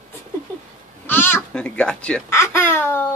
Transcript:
Ow. Gotcha. Ow.